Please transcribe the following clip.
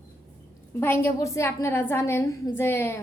ভাঙ্গে পড়ছে। আপনারা জানেন যে।